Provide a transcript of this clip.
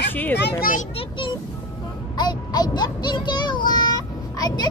She is a mermaid. I dipped into the water. I dipped.